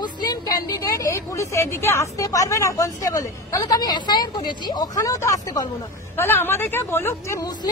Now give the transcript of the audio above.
মুসলিম candidate এই police এদিকে আসতে পারবে না কনস্টেবলে, তাহলে তো আমি এসআইআর করেছি, ওখানেও তো আসতে পারবো না। তাহলে আমাদেরকে বলুক যে মুসলিম।